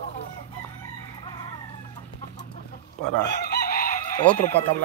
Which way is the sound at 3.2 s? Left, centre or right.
Left.